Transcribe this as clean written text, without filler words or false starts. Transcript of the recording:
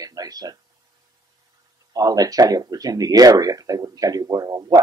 And they said, all they tell you it was in the area, but they wouldn't tell you where or what.